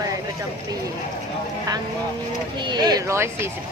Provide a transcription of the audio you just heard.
ประจำปี ครั้งที่